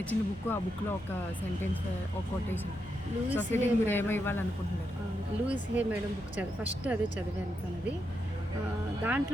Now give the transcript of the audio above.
నచ్చిన బుక్, ఆ బుక్లో ఒక సెంటెన్స్, ఒక కొటేషన్ సొసైటీకి మీరు ఏమో ఇవ్వాలనుకుంటున్నారు? లూయిస్ హే madam book first అదే చదివాను తనది. దాంట్లో.